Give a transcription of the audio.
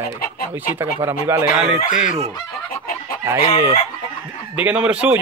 Una visita que para mí vale. Caletero. Ahí es. Diga el nombre suyo.